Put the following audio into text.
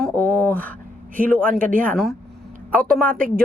O hiluan ka diha, no? Automatic.